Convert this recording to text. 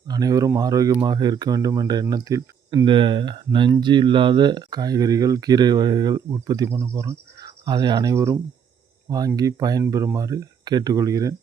அனைவரும் ஆரோக்கியமாக இருக்க வேண்டும் என்ற எண்ணத்தில் இந்த நஞ்சு இல்லாத காய்கறிகள், கீரை வகைகள் உற்பத்தி பண்ண போகிறோம். அதை அனைவரும் வாங்கி பயன்பெறுமாறு கேட்டுக்கொள்கிறேன்.